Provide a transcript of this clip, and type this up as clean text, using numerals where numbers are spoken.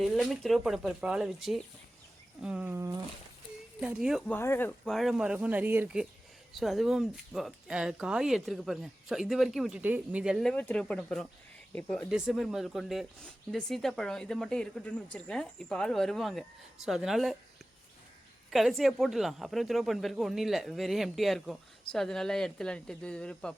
எல்லாமே த்ரோ பண்ண போகிற பாலை வச்சு. நிறைய வாழை மரமும் நிறைய இருக்குது. ஸோ அதுவும் காய் எடுத்துருக்கு பாருங்கள். ஸோ இது வரைக்கும் விட்டுட்டு மீதி எல்லாமே த்ரோ பண்ண போகிறோம். இப்போ டிசம்பர் முதல் கொண்டு இந்த சீத்தாப்பழம் இதை மட்டும் இருக்கட்டும்னு வச்சுருக்கேன். இப்போ ஆள் வருவாங்க. ஸோ அதனால் கடைசியாக போட்டுடலாம். அப்புறம் த்ரோ பண்ண பிறகு ஒன்றும் இல்லை, வெறும் எம்டியாக இருக்கும். ஸோ அதனால் இடத்துல இது ஒரு.